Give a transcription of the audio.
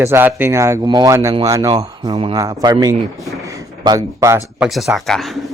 Sa atin gumawa ng mga farming pagsasaka.